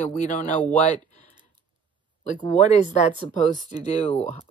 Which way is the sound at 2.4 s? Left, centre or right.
Left.